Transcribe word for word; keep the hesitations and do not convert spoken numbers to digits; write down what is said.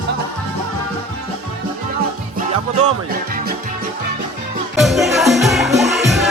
Я подумаю.